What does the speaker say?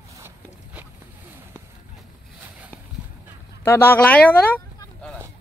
ទៅដល់កន្លែងហ្នឹងទៅណា។